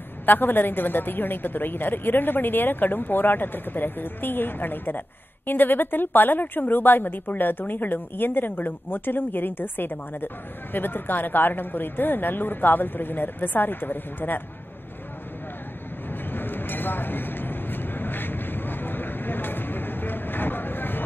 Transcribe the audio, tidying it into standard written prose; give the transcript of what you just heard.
தகவல் அறிந்து வந்த தீயணைப்புத் துறையினர் 2 மணி நேர கடும் போராட்டத்திற்கு பிறகு தீயை அணைத்தனர். இந்த விபத்தில் பல லட்சம் ரூபாய் மதிப்புள்ள துணிகளும் இயந்திரங்களும் முற்றிலும் எரிந்து சேதமானது. விபத்திற்கான காரணம் குறித்து நல்லூர் காவல்துறையினர் விசாரித்து வருகின்றனர்.